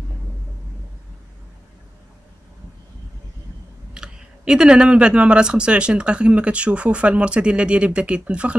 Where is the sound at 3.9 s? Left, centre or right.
Centre.